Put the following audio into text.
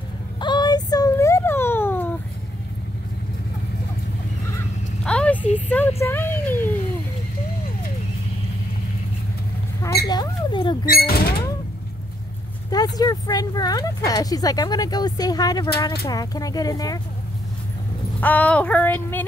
Oh, it's so little. Oh, she's so tiny. Hello, little girl. That's your friend Veronica. She's like, I'm gonna go say hi to Veronica. Can I get in there? Oh, her and Minnie.